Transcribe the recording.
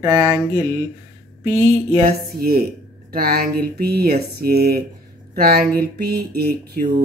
Triangle PSA, triangle PSA, triangle PAQ.